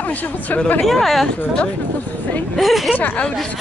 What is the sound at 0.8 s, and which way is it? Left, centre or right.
Speech, centre.